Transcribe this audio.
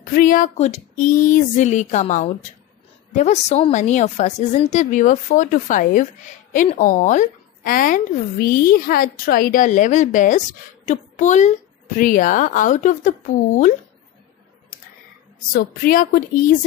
Priya could easily come out. There were so many of us, isn't it? We were 4 to 5 in all, and we had tried our level best to pull Priya out of the pool. So Priya could easily